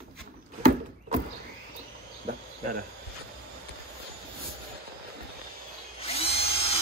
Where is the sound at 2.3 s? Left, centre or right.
Right.